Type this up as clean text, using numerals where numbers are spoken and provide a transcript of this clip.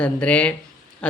ಅಂದರೆ.